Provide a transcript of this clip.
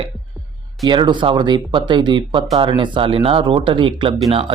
2025-26ನೇ ಸಾಲಿನ ರೋಟರಿ ಕ್ಲಬ್ಬಿನ.